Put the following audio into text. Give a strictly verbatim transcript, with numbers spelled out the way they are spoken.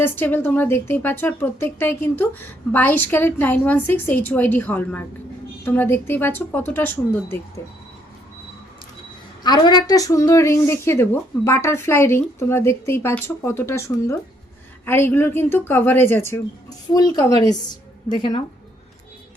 Adjustable তোমরা দেখতেই পাচ্ছ। আর প্রত্যেকটাই কিন্তু বাইশ carat nine one six H U I D hallmark. তোমরা দেখতেই পাচ্ছ কতটা সুন্দর দেখতে। আরও একটা সুন্দর রিং দেখিয়ে দেবো, বাটারফ্লাই রিং। তোমরা দেখতেই পাচ্ছ কতটা সুন্দর। আর এগুলোর কিন্তু কভারেজ আছে, ফুল কভারেজ, দেখে নাও।